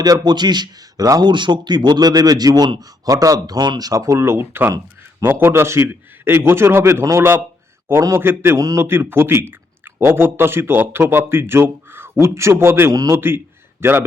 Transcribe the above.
2025 রাহুর শক্তি বদলে দেবে জীবন, হঠাৎ ধন, সাফল্য, উত্থান। মকর রাশির এই গোচর হবে ধনলাভ, কর্মক্ষেত্রে উন্নতির প্রতীক, অপ্রত্যাশিত অর্থপ্রাপ্তির যোগ, উচ্চ পদে উন্নতি। যারা